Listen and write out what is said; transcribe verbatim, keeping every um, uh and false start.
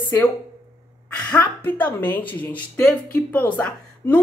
Desceu rapidamente, gente. Teve que pousar no